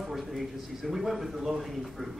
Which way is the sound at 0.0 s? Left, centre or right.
Centre.